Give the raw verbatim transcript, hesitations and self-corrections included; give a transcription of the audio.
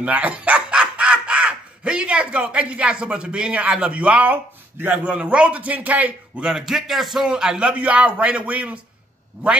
Not. Here you guys go. Thank you guys so much for being here. I love you all. You guys, we're on the road to ten K. We're going to get there soon. I love you all. Raina Williams. Raina.